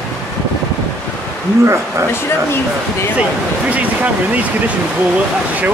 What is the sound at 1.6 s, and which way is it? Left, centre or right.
Speech, right.